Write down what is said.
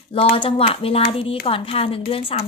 รอจังหวะเวลาดีๆก่อนค่ะ 1 เดือน 3